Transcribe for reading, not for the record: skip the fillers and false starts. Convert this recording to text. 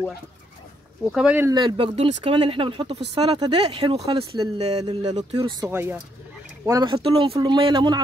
وكمان البقدونس كمان اللي إحنا بنحطه في السلطة ده حلو خالص للطيور الصغير. وأنا بحط لهم في المية ليمون.